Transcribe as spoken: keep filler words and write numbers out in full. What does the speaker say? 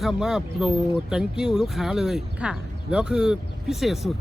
คำว่าโปร thank you ลูกค้าเลย ค่ะ แล้วคือพิเศษสุด